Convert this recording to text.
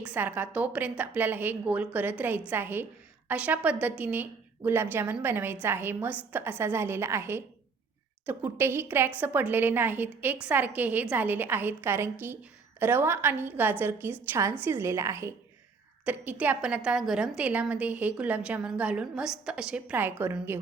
एकसारखा, तोपर्यंत आपल्याला हे गोल करत राहायचं आहे. अशा पद्धतीने गुलाबजामुन बनवायचा आहे. मस्त असा झालेला आहे. तर कुठेही क्रॅक्स पडलेले नाहीत, एकसारखे हे झालेले आहेत, कारण की रवा आणि गाजर किस छान शिजलेला आहे. तर इथे आपण आता गरम तेलामध्ये हे गुलाबजामुन घालून मस्त असे फ्राय करून घेऊ.